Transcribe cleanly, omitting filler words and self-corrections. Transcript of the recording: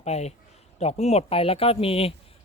ไป ดอกเพิ่งหมดไปแล้วก็มี